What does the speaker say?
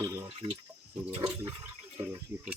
84, 84, 84।